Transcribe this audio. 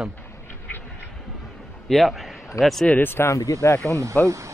Yeah, that's it. It's time to get back on the boat.